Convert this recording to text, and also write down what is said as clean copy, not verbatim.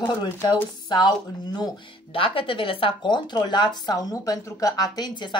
Tău sau nu. Dacă te vei lăsa controlat sau nu, pentru că, atenție, s-ar